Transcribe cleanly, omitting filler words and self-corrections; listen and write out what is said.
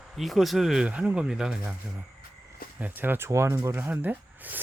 이것을 하는 겁니다. 그냥 저는. 네, 제가 좋아하는 거를 하는데.